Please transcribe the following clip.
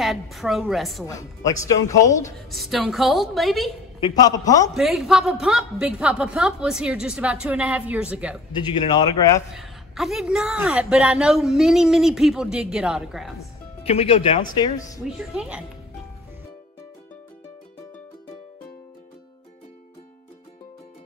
Had pro wrestling. Like Stone Cold? Stone Cold, maybe? Big Poppa Pump? Big Poppa Pump. Big Poppa Pump was here just about 2.5 years ago. Did you get an autograph? I did not, but I know many, many people did get autographs. Can we go downstairs? We sure can.